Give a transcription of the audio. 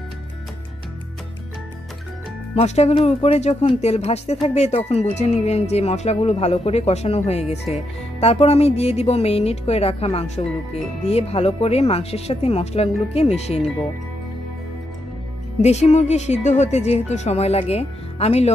মশলাগুলোর উপরে যখন তেল ভাসতে থাকবে তখন বুঝে নেবেন যে মশলাগুলো ভালো করে কষানো হয়ে গেছে। তারপর আমি দিয়ে দিব মেরিনেট করে রাখা মাংসগুলোকে, দিয়ে ভালো করে মাংসের সাথে মশলাগুলোকে মিশিয়ে নিব। দেশি মুরগি সিদ্ধ হতে যেহেতু সময় লাগে, আমি লো